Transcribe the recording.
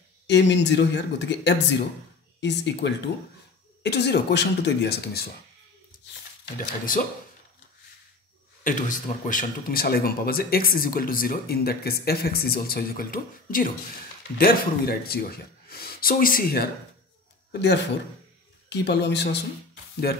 A mean 0 here. গতিকে f0 is equal to এইটো zero' কুৱেশ্যনটোতে দি আছে, তুমি চোৱা, মই দেখাই দিছোঁ। এইটো হৈছে তোমাৰ কুৱেশ্যনটো, তুমি চালে গম পাবা যে x is equal to 0. In that case, f x is also is equal to 0. Therefore, we write 0 here. So we see here, therefore কি পালোঁ আমি চোৱাচোন। দেৰ।